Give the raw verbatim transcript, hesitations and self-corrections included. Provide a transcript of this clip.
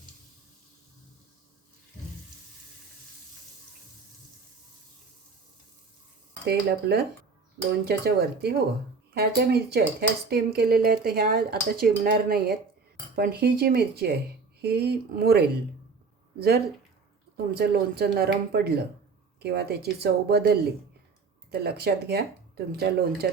तेल आपलं लोणच्याच्या वरती हवं. ह्या ज्या मिरच्या आहेत ह्या स्टीम केलेल्या आहेत, तर ह्या आता चिमणार नाही आहेत, पण ही जी मिरची आहे ही मुरेल. जर तुमचं लोणचं नरम पडलं किंवा त्याची चव बदलली तर लक्षात घ्या, तुमच्या लोणच्यात.